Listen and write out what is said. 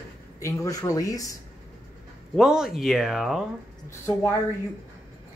English release? Well, yeah. So why are you...